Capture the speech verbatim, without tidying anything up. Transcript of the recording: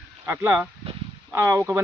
అట్లా ఒక.